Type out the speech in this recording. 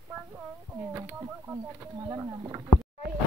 Malam.